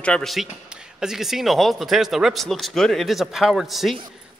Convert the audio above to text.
Driver's seat. As you can see, no holes, no tears, no rips. Looks good. It is a powered seat.